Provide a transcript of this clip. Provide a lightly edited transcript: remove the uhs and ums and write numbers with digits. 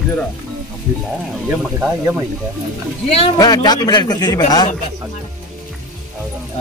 ఏమక్క, ఏమైంది? డాక్యుమెంట్.